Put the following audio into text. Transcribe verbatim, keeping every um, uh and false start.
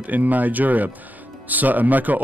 In Nigeria. Sir Emeka.